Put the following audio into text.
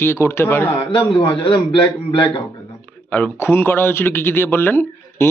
কে করতে পারে? হ্যাঁ, একদম ধোঁয়া, একদম black black out একদম। আর খুন করা হয়েছিল কি কি দিয়ে বললেন?